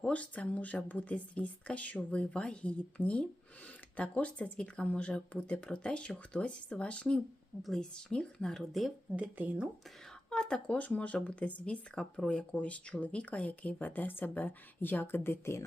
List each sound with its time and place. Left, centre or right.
0.0 s a woman's voice: centre
9.1 s speech: centre
10.2 s speech: centre; by 15.6 s left